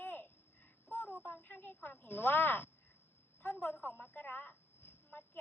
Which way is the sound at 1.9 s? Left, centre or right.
Left.